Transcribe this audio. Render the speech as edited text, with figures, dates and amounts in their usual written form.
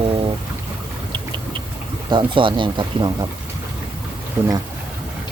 ตาออนซอนแฮงครับพี่น้องครับ พู้นนะ